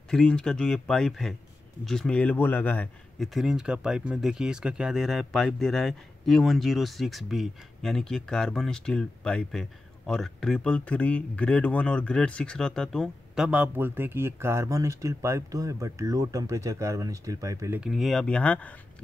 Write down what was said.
3 inch का जो ये पाइप है जिसमें एल्बो लगा है, ये 3 इंच का पाइप में देखिए इसका क्या दे रहा है, पाइप दे रहा है A106B, यानी कि ये carbon steel pipe है। और 333 ग्रेड 1 और ग्रेड 6 रहता तो तब आप बोलते हैं कि ये carbon steel pipe तो है but low temperature carbon steel pipe है, लेकिन ये अब यहाँ।